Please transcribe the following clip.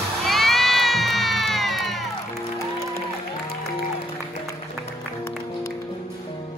Yeah!